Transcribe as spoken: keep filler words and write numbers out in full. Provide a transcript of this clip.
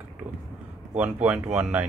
To one point one nine.